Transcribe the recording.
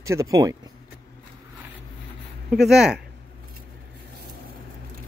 To the point. Look at that.